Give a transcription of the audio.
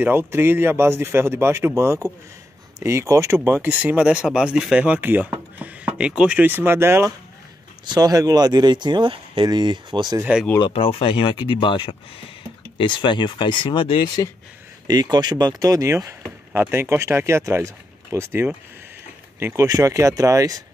Tirar o trilho e a base de ferro debaixo do banco e encosta o banco em cima dessa base de ferro aqui, ó. Encostou em cima dela, só regular direitinho, né? Vocês regulam para o ferrinho aqui de baixo, esse ferrinho ficar em cima desse, e encosta o banco todinho até encostar aqui atrás, ó. Positivo. Encostou aqui atrás.